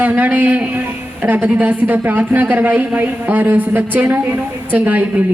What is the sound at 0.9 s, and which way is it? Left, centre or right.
A woman's voice, right.